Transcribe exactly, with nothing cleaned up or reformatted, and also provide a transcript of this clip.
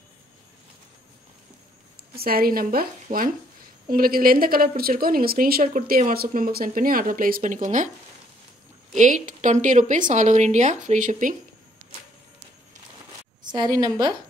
Saree number one. உங்களுக்கு இதில் எந்த கலர் பிடிச்சிருக்கோ நீங்கள் ஸ்க்ரீன்ஷாட் கொடுத்து என் வாட்ஸ்அப் நம்பருக்கு சென்ட் பண்ணி ஆர்டர் ப்ளேஸ் பண்ணிக்கோங்க. Eight twenty rupees all over India free shipping. Saree number.